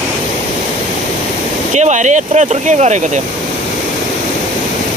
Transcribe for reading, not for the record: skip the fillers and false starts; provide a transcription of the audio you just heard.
के भयो अरे यत्रो यत्रो के गरेको थियो?